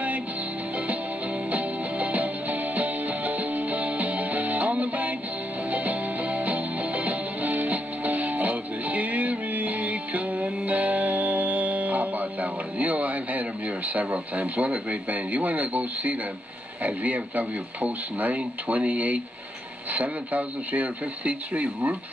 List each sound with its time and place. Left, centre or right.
1.5 s music: right
16.8 s speech: right